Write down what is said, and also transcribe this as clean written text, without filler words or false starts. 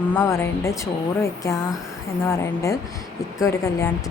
അമ്മ പറയുന്നുണ്ട് ചോറ് വെക്കാം എന്ന് പറയുന്നുണ്ട്. ഇക്ക ഒരു കല്യാണത്തിന്.